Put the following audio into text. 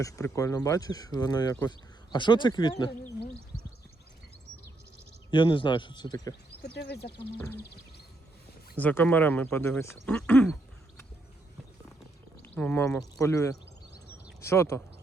Ж прикольно, бачиш, воно якось. А що це квітне? Я не знаю. Я не знаю, що це таке. Подивись за камерою. За комарами подивись. О, мама полює. Що то?